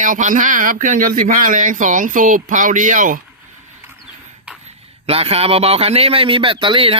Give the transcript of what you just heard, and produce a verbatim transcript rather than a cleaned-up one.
L พันห้าครับ เครื่องยนต์ สิบห้า แรง สอง สูบเพลาเดียว ราคาเบาๆ คันนี้ไม่มีแบตเตอรี่นะ